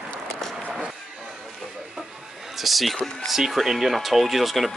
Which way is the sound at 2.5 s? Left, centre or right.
Centre.